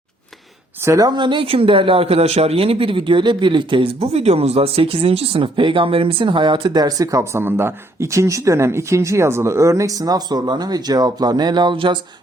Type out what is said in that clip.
Selamünaleyküm değerli arkadaşlar. Yeni bir video ile birlikteyiz. Bu videomuzda 8. sınıf Peygamberimizin Hayatı dersi kapsamında 2. dönem 2. yazılı örnek sınav sorularını ve cevaplarını ele alacağız.